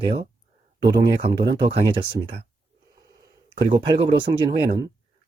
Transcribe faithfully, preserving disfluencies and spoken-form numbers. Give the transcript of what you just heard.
되어 노동의 강도는 더 강해졌습니다. 그리고 팔 급으로 승진 후에는